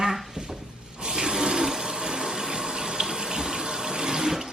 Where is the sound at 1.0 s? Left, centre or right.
Right.